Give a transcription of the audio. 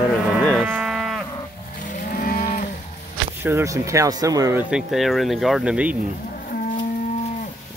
Better than this. I'm sure there's some cows somewhere who would think they are in the Garden of Eden.